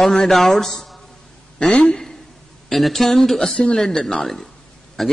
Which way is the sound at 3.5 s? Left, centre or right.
Left.